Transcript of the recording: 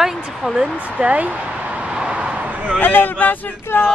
Going to Holland today. A little bus with Clark.